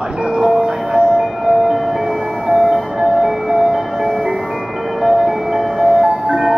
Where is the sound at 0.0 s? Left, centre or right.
Centre.